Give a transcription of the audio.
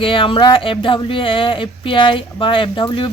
আমরা FWA, FPI বা FW।